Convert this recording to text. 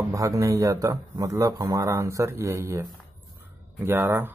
भाग नहीं जाता, मतलब हमारा आंसर यही है 11।